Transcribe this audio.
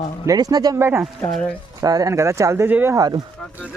લેડીઝના જેમ બેઠા. તારે. તારે એને કદાચ ચાલતે જોઈએ સારું.